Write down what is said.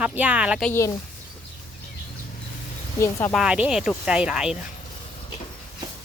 ทับหญ้าแล้วก็เย็น เย็นสบายเด้ถูกใจหลายนะ